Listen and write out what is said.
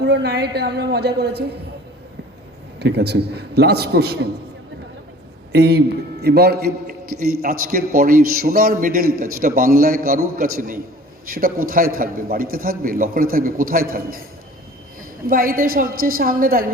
পুরো নাইট আমরা মজা করেছি। ঠিক আছে, লাস্ট প্রশ্ন, এই এবার এই আজকের পরে সোনার মেডেলটা যেটা বাংলায় কারুর কাছে নেই, সেটা কোথায় থাকবে? বাড়িতে থাকবে, লকারে থাকবে, কোথায় থাকবে? বাড়িতে সবচেয়ে সামনে থাকবে।